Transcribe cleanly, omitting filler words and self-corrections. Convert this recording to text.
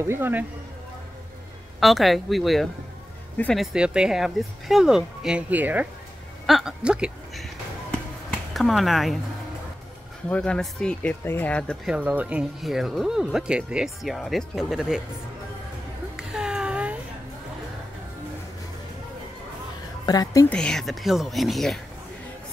We're gonna, okay, we will. We finna see if they have this pillow in here. Look it. Come on, Naya. We're gonna see if they have the pillow in here. Ooh, look at this, y'all. This a little bit. Okay. But I think they have the pillow in here.